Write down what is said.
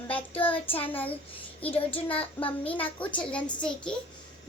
Back to our channel. ఈరోజు నా mummy నాకు చిల్డ్రన్స్ డేకి